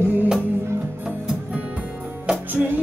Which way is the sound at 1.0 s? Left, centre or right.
Centre.